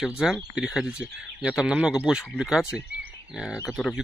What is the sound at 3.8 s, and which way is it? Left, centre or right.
Speech, centre.